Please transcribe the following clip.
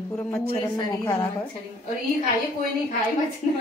पूरा मच्छर ने मुँह खा रहा है। और ये खाइए, कोई नहीं खाए मच्छर।